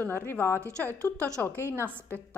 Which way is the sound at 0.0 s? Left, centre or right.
Left.